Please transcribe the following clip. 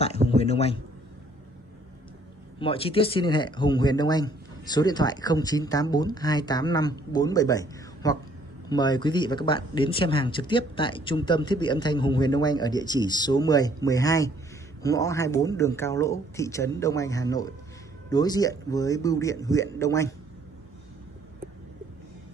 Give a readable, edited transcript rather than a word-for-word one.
Tại Hùng Huyền Đông Anh. Mọi chi tiết xin liên hệ Hùng Huyền Đông Anh, số điện thoại 0984 285 477 hoặc mời quý vị và các bạn đến xem hàng trực tiếp tại Trung tâm Thiết bị Âm thanh Hùng Huyền Đông Anh ở địa chỉ số 10, 12, ngõ 24 đường Cao Lỗ, thị trấn Đông Anh, Hà Nội, đối diện với Bưu điện huyện Đông Anh.